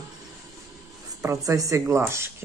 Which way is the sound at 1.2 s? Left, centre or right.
Right.